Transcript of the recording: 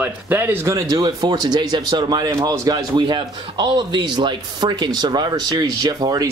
But that is going to do it for today's episode of My Damn Hauls, guys. We have all of these, like, freaking Survivor Series Jeff Hardys.